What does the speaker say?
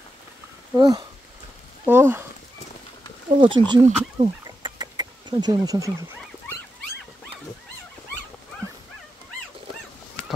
찡찡. 천천히, 천천히.